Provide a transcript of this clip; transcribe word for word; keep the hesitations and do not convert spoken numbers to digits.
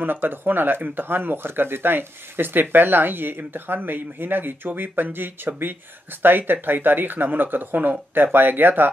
मुनक्कद होने वाला इम्तिहान मुअख्खर कर देता है। इससे पहला ये इम्तिहान मई महीना की चौबीस, पंजी, छब्बीस, सताईस ते अट्ठाईस तारीख ना मुनक्कद होना तय पाया गया था।